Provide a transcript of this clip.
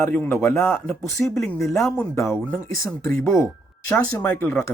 Nawala na posibleng nilamon daw ng isang tribo. Siya si Michael.